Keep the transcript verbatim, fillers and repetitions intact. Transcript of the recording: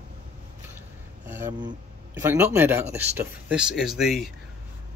Um, in fact, not made out of this stuff. This is the